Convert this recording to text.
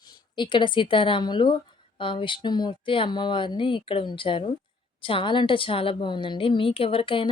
ఇక్కడ సీతారాములు, విష్ణుమూర్తి, అమ్మవారిని ఇక్కడ ఉంచారు. చాలా అంటే చాలా బాగుందండి. మీకు ఎవరికైనా.